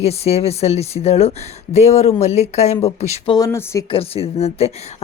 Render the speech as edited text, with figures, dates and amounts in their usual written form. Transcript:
ಸೇವೆ ಸಲ್ಲಿಸಿದಳು. ದೇವರು ಮಲ್ಲಿಕಾ ಎಂಬ ಪುಷ್ಪವನ್ನು ಸ್ವೀಕರಿಸಿದಂತೆ.